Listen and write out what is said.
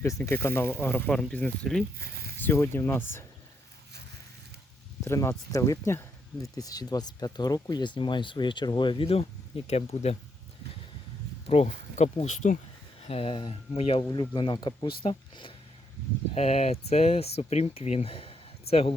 Підписники каналу Агрофарм Бізнес в селі. Сьогодні у нас 13 липня 2025 року. Я знімаю своє чергове відео, яке буде про капусту. Моя улюблена капуста. Це Supreme Queen. Це